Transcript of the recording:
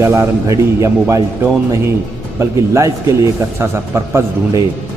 Alarm घड़ी या mobile tone नहीं, बल्कि लाइफ के लिए एक अच्छा सा पर्पस ढूंढे।